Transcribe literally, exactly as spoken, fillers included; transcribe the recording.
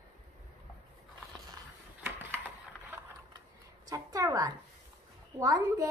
Chapter one. One day.